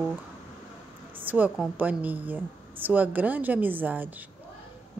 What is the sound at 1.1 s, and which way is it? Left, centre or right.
A woman's voice, centre.